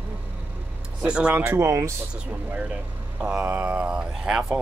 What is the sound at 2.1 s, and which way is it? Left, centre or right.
Speech, right.